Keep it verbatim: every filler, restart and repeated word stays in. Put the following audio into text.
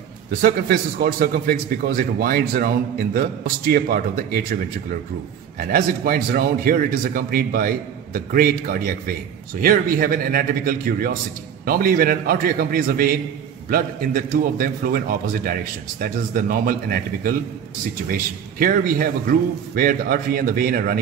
The circumflex is called circumflex because it winds around in the posterior part of the atrioventricular groove. And as it winds around, here it is accompanied by the great cardiac vein. So here we have an anatomical curiosity. Normally when an artery accompanies a vein, blood in the two of them flow in opposite directions. That is the normal anatomical situation. Here we have a groove where the artery and the vein are running.